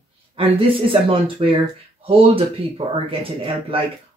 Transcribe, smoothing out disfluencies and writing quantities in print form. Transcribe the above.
And this is a month where older people are getting help, like